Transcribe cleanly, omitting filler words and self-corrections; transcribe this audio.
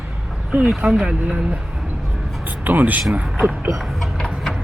Dur, kan geldi. Tuttu mu dişini? Tuttu.